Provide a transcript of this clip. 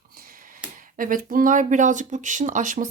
Evet, bunlar birazcık bu kişinin aşması